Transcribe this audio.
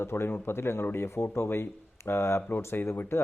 தொழில்நுட்பத்தில் எங்களுடைய ஃபோட்டோவை அப்லோட் செய்துவிட்டு.